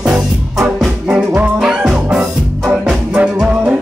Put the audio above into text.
You want it? You want it?